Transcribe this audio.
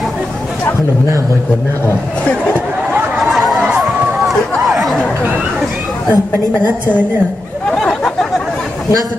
ขนมหน้ามวยคนหน้าออก วันนี้มารับเชิญเนี่ย งาน